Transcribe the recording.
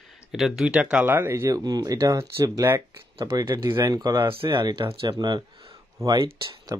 এটা দুইটা কালার, এই যে এটা হচ্ছে ব্ল্যাক, তারপর এটা ডিজাইন করা আছে, আর এটা হচ্ছে আপনার হোয়াইট।